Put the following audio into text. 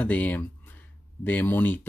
De monitor.